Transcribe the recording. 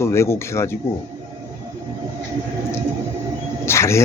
왜곡해가지고 잘해야.